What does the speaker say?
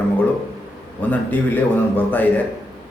ಒಂದೊಂದು ಟಿವಿಲಿ ಒಂದೊಂದು ಬರ್ತಾ ಇದೆ.